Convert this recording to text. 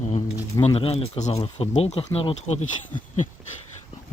В Монреалі казали, в футболках народ ходить.